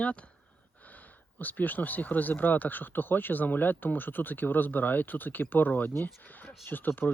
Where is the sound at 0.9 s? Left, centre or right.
Left.